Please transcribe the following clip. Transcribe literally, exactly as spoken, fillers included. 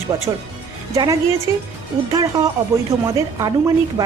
বছর। জানা গিয়েছে, উদ্ধার হওয়া অবৈধ মদের আনুমানিক।